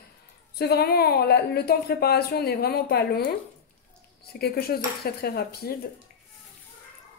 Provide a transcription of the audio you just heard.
C'est vraiment, le temps de préparation n'est vraiment pas long. C'est quelque chose de très très rapide.